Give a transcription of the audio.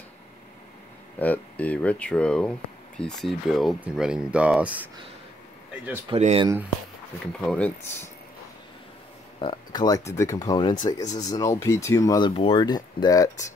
At a retro PC build running DOS. I just put in the components, collected the components. I guess this is an old P2 motherboard that